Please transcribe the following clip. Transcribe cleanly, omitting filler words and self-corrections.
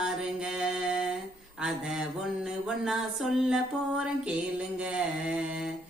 பாருங்க. அத ஒண்ணு ஒன்னா சொல்ல போறேன் கேளுங்க.